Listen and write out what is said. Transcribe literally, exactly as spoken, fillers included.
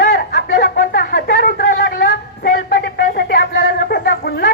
जर आपल्याला कोणता हत्यार उतरायला लागलं, सेल्फ डिफेन्ससाठी आपल्याला जर कोणता गुन्हा.